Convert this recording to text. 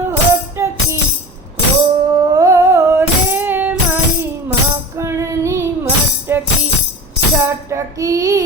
અટકી ઓ રે, મારી માખણની મટકી છટકી.